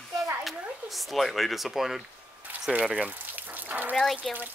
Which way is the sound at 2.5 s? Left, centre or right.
Right.